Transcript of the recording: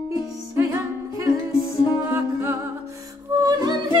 Y si hay ángeles acá, un ángel.